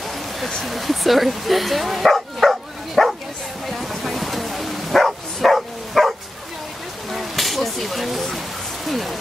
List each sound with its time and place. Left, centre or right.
0.7 s speech: centre
3.6 s bow-wow: centre
7.1 s a sound: centre